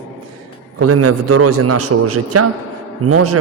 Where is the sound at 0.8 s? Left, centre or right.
Right.